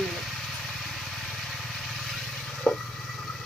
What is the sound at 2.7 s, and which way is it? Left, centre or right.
Vehicle, centre.